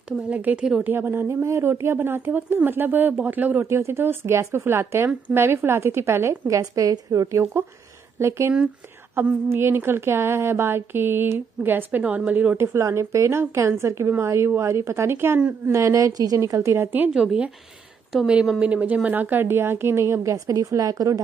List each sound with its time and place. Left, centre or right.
0.3 s a woman's voice: right
0.8 s speech: right
1.2 s a woman's voice: right
3.6 s a woman's voice: right
6.4 s speech: right
8.2 s a woman's voice: right
12.0 s a woman's voice: right
12.8 s a woman's voice: right
15.1 s speech: right
15.6 s speech: right
16.5 s a woman's voice: right
17.1 s speech: centre
18.6 s a woman's voice: right
20.3 s speech: right